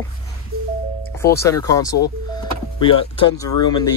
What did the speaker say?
Full center console. We got tons of room in the